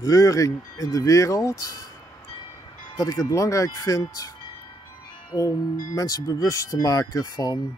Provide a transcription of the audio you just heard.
Reuring in de wereld, dat ik het belangrijk vind om mensen bewust te maken van